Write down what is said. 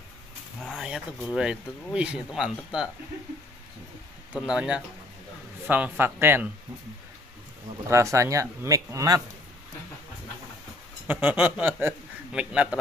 Nah, ya tuh guru itu, wih, itu mantep tak. Itu namanya Famfaken. Rasanya Meknat. Meknat.